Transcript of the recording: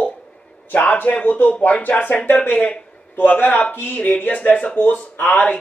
Charge है वो तो point charge centre पे है, तो अगर आपकी radius let suppose r।